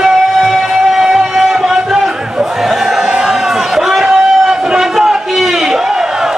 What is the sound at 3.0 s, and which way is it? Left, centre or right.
Crowd, centre.